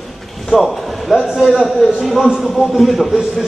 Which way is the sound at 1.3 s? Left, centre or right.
Centre.